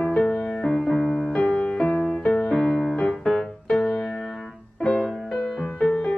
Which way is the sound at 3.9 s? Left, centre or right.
Left.